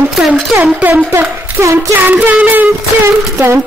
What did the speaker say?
Dun dun dun dun dun dun dun dun dun.